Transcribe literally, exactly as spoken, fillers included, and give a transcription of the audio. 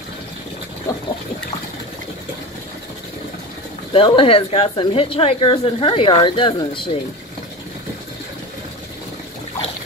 Bella has got some hitchhikers in her yard, doesn't she?